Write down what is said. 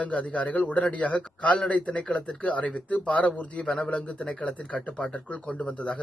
அதிகாரிகள் உடனடியாக கால்நடை திணைக்களத்திற்கு அறிவித்து பாரவூர்தியை வனவிலங்கு திணைக்களத்தின் கட்டுப்பாட்டிற்குள் கொண்டு வந்ததாக